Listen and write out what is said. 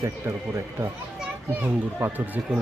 একটার উপর একটা ভঙ্গুর পাথর, যে কোনো।